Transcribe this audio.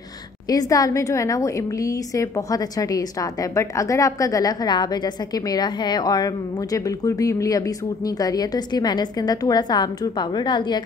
इस दाल में जो है ना वो इमली से बहुत अच्छा टेस्ट आता है। बट अगर आपका गला ख़राब है जैसा कि मेरा है और मुझे बिल्कुल भी इमली अभी सूट नहीं कर रही है, तो इसलिए मैंने इसके अंदर थोड़ा सा आमचूर पाउडर डाल दिया।